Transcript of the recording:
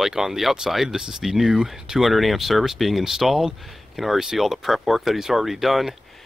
Like on the outside, this is the new 200 amp service being installed. You can already see all the prep work that he's already done.